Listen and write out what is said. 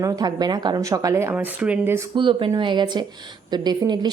থাকবে না, কারণ সকালে আমার স্টুডেন্টদের স্কুল ওপেন হয়ে গেছে। তো ডেফিনেটলি।